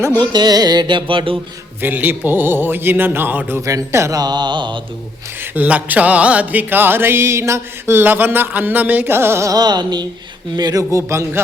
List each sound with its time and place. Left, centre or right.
0.2 s music: right
1.8 s music: right
3.7 s a man's voice: right
4.2 s a sound: right
5.4 s music: centre
9.5 s music: right
10.9 s a man's voice: right